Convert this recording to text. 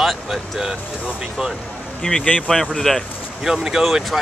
But it'll be fun. Give me a game plan for today. You know, I'm going to go and try.